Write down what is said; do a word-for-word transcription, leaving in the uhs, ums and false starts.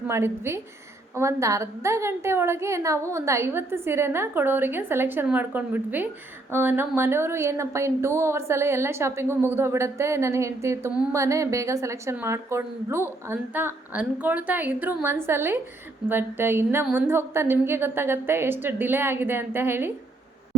ಮಾಡಿದ್ವಿ. ಒಂದು ಅರ್ಧ ಗಂಟೆ ಒಳಗೆ ನಾವು ಒಂದು ಐವತ್ತು ಸೀರೆನ ಕೊಡೋರಿಗೆ ಸೆಲೆಕ್ಷನ್ ಮಾಡ್ಕೊಂಡ್ಬಿಟ್ವಿ. ನಮ್ಮ ಮನೆಯವರು ಏನಪ್ಪ, ಇನ್ನು ಟೂ ಅವರ್ಸಲ್ಲೇ ಎಲ್ಲ ಶಾಪಿಂಗು ಮುಗ್ದೋಗ್ಬಿಡತ್ತೆ, ನನ್ನ ಹೆಂಡತಿ ತುಂಬಾ ಬೇಗ ಸೆಲೆಕ್ಷನ್ ಮಾಡಿಕೊಂಡ್ಲು ಅಂತ ಅಂದ್ಕೊಳ್ತಾ ಇದ್ದರು ಮನಸ್ಸಲ್ಲಿ. ಬಟ್ ಇನ್ನು ಮುಂದೆ ಹೋಗ್ತಾ ನಿಮಗೆ ಗೊತ್ತಾಗತ್ತೆ ಎಷ್ಟು ಡಿಲೇ ಆಗಿದೆ ಅಂತ ಹೇಳಿ.